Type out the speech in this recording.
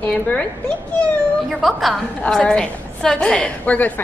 Amber, thank you. You're welcome. I'm so excited. So excited. We're good friends.